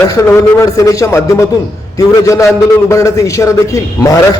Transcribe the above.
महाराष्ट्र नवनिर्माण सेनेच्या माध्यमातून तीव्र जन आंदोलन उभारण्याचा इशारा देखील महाराष्ट्र.